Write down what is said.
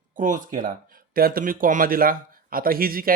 Close केला. त्यानंतर मी comma दिला. आता ही जी काय